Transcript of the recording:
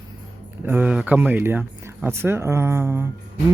Камелія. А це.